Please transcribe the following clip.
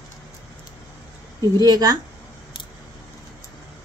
Y.